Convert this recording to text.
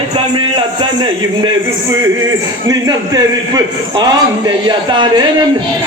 தமிழ் அத்தனையும் நெருப்பு நினம் தெரிப்பு ஆம் தானே.